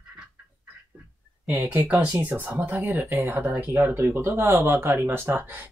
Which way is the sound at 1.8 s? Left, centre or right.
Centre.